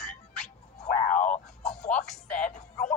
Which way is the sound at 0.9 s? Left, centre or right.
Left.